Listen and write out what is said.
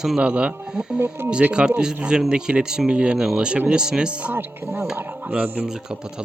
Da bize kartvizit üzerindeki iletişim bilgilerinden ulaşabilirsiniz. Farkına varamaz. Radyomuzu kapatalım.